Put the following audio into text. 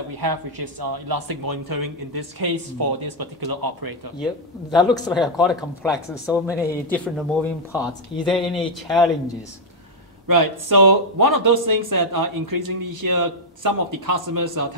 We have, which is Elastic Monitoring in this case for this particular operator. Yep, that looks like quite complex, so many different moving parts. Is there any challenges? Right, so one of those things that are increasingly here, some of the customers are